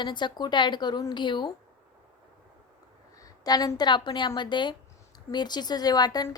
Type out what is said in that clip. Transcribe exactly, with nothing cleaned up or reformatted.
चणा कूट ॲड करून घेऊ. त्यानंतर आपण यामध्ये मिरचीचं जे वाटण.